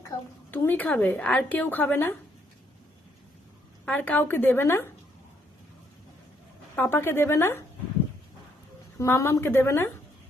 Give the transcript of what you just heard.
তুমি খাবে, আর কেউ খাবে না? আর কাউকে দেবে না? পাপাকে দেবে না? মামামকে দেবে না?